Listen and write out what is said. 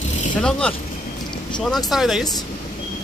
Selamlar. Şu an Aksaray'dayız.